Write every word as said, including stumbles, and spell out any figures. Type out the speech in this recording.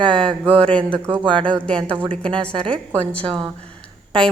గోరెందుకు పాడవుద్ది, ఎంత ఉడికినా సరే కొంచెం టైం.